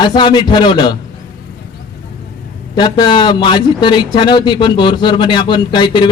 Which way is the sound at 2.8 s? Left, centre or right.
Centre.